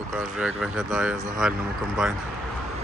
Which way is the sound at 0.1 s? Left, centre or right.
Centre.